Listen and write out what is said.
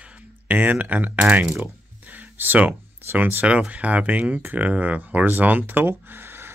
In an angle. So instead of having horizontal